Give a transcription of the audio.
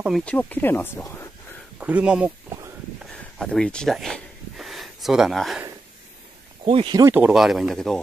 道は綺麗なんですよ。車も、あ、でも1台。そうだな。こういう広いところがあればいいんだけど。